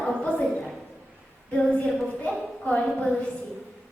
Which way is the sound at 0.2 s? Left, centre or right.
Left.